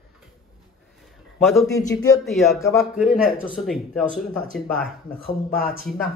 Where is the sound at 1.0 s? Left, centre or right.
Centre.